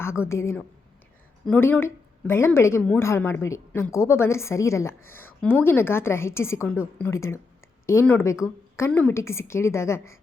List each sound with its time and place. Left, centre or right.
0.3 s a woman's voice: centre
5.0 s speech: left
5.4 s a woman's voice: centre